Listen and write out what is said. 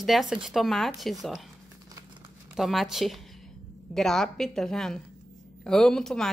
Dessa de tomates, ó. Tomate grape, tá vendo? Amo tomate.